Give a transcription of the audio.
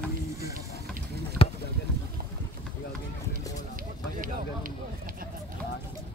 Gaganon mo yung bola. Gaganon mo.